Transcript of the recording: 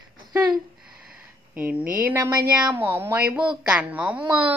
Ini namanya momoy bukan momo.